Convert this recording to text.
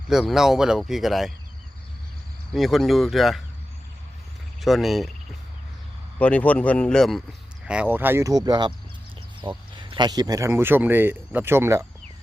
เริ่มเน่าไปแล้วบักพริกก็ได้ มีคนอยู่เถอะ ช่วงนี้ ตอนนี้พ่นเพิ่นเริ่มหาออกทาง YouTube แล้วครับ ออกถ่ายคลิปให้ท่านผู้ชมได้รับชมแล้ว